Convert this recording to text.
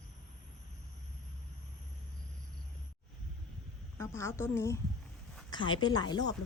มะพร้าวต้นนี้ ขายไปหลายรอบแล้ว